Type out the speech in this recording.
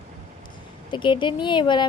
তো কেটে নিয়ে এবার।